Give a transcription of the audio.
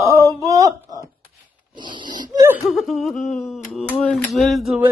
Espíritu.